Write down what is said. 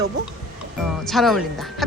여보? 어, 잘 어울린다.